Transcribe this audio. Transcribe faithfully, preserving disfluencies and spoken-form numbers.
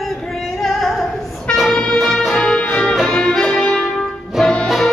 Greatest.